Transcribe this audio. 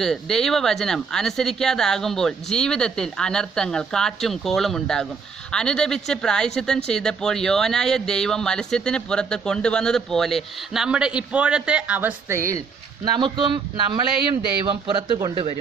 ദൈവവചനം അനുസരിക്കാതാകുമ്പോൾ ജീവിതത്തിൽ അനർത്ഥങ്ങൾ, കാറ്റും കോളും ഉണ്ടാകും. അനുദപിച്ച് പ്രായശ്ചിത്തം ചെയ്തപ്പോൾ യോനായെ ദൈവം മത്സ്യത്തിന് പുറത്ത് കൊണ്ടുവന്നതുപോലെ നമ്മുടെ ഇപ്പോഴത്തെ അവസ്ഥയിൽ നമുക്കും നമ്മളെയും ദൈവം പുറത്തു കൊണ്ടുവരും.